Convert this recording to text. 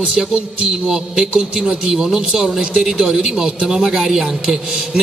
Sia continuo e continuativo, non solo nel territorio di Motta ma magari anche